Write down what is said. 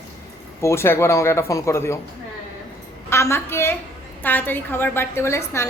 পৌঁছে একবার আমাকে একটা ফোন করে দিও। আমাকে তাড়াতাড়ি খাবার বাড়তে বলে স্নান।